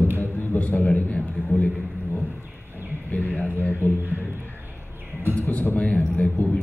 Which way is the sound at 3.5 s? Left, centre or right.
Left.